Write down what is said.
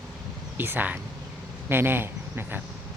อีสาน แน่ๆนะครับ